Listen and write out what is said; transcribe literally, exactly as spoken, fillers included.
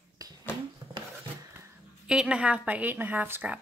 Okay. Eight and a half by eight and a half scrap.